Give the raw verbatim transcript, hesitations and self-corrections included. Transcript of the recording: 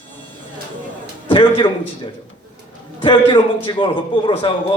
태극기로 뭉치자죠. 태극기로 뭉치고 헌법으로 싸우고.